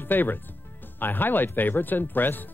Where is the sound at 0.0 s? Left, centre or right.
Left.